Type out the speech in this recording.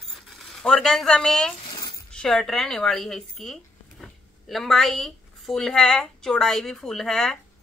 Organza में shirt रहने वाली है इसकी। लंबाई फुल है, चौड़ाई भी फुल है।